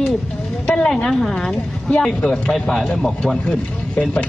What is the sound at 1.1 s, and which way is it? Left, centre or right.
A woman's voice, centre.